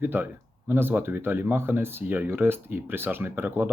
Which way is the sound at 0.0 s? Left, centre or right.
Right.